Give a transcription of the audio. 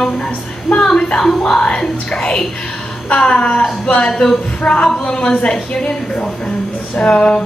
And I was like, Mom, I found the one. It's great. But the problem was that he already had a girlfriend, so.